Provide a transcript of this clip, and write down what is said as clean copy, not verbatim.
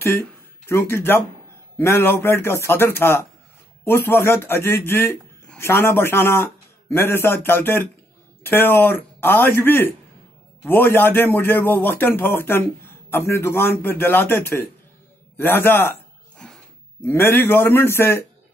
थी, क्योंकि जब मैं लवपेट का सदर था उस वक्त अजीत जी शाना बशाना मेरे साथ चलते थे और आज भी वो यादें मुझे वो वक्तन फवक्तन अपनी दुकान पर दिलाते थे। लिहाजा मेरी गवर्नमेंट से।